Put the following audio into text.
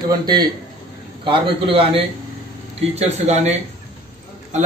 ఇటువంటి కార్మికులు కానీ, టీచర్స్ కానీ.